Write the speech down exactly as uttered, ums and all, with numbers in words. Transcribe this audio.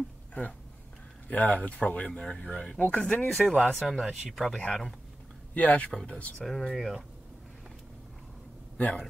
Yeah. Yeah, it's probably in there. You're right. Well, because didn't you say last time that she probably had them? Yeah, she probably does. So then there you go. Yeah, whatever.